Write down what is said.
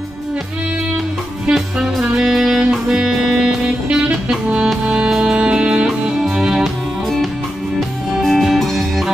(no speech)